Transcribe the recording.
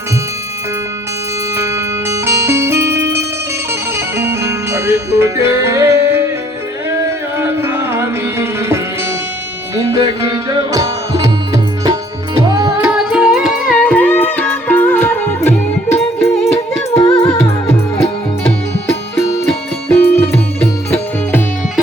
અરે તુજે રે તારી જિંદગી જવા. જોજે રે તારી જિંદગી જવાની.